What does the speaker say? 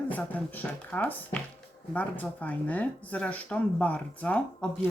Za ten przekaz. Bardzo fajny. Zresztą bardzo.